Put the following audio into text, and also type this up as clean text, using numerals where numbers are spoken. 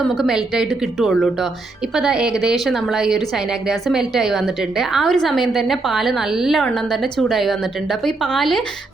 നമുക്ക് മെൽറ്റായിട്ട് കിട്ടുള്ളൂ കേട്ടോ. ഇപ്പോൾ അതാ ഏകദേശം നമ്മൾ ഈ ഒരു ചൈന ഗ്രാസ് മെൽറ്റായി വന്നിട്ടുണ്ട്. ആ ഒരു സമയം തന്നെ പാല് നല്ലവണ്ണം തന്നെ ചൂടായി വന്നിട്ടുണ്ട്. അപ്പോൾ ഈ പാല്